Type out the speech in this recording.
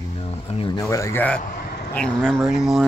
You know, I don't even know what I got. I don't remember anymore.